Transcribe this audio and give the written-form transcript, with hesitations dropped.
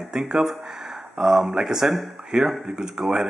Think of. Like I said, here you could go ahead.